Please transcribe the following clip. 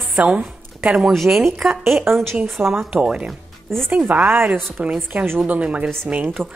Ação termogênica e anti-inflamatória. Existem vários suplementos que ajudam no emagrecimento.